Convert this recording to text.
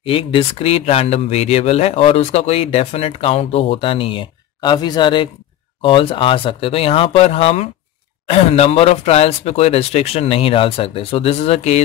एक discrete random variable है और उसका कोई डेफिनेट काउंट तो होता नहीं है, काफ़ी सारे कॉल्स आ सकते हैं। तो यहाँ पर हम number of trials पे कोई रेस्ट्रिक्शन नहीं डाल सकते। So this is a case.